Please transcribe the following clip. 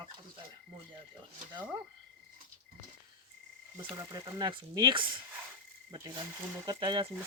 તારે મોજ આવે જવાની બધા હો. મસાલો આપણે કરી નાખશું મિક્સ. બટેકાનું પૂર્ણ કરતા જશું.